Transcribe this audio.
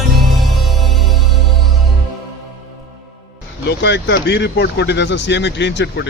Lokayukta B report ಕೊಟ್ಟಿದೆ sir, CM clean chit ಕೊಟ್ಟಿದೆ.